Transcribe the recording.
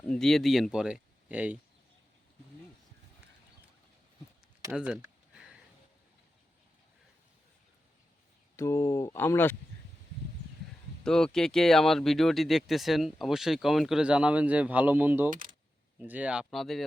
দিয়ে দিয়েন পরে, এই বুঝছেন। তো আমরা তো কে কে আমার ভিডিওটি দেখতেছেন অবশ্যই কমেন্ট করে জানাবেন যে ভালো মন্দ, যে আপনাদের।